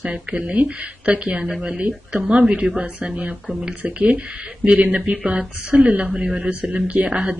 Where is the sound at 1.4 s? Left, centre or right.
Centre.